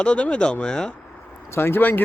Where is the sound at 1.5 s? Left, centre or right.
Left.